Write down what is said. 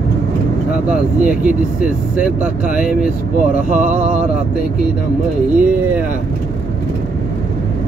Radazinho aqui de 60 km por hora, tem que ir na manhã.